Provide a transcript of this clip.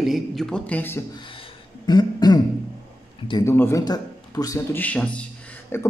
De potência. Entendeu? 90% de chance.